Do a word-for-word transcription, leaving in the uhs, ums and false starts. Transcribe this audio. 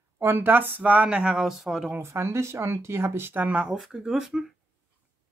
Und das war eine Herausforderung, fand ich. Und die habe ich dann mal aufgegriffen.